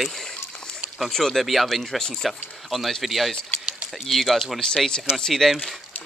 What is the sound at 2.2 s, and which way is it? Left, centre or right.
Speech, centre.